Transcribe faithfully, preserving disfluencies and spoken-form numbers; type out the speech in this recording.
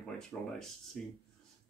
It's real nice to see.